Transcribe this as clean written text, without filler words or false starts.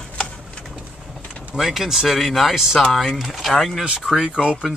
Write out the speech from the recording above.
Lincoln City, nice sign. Agnes Creek Open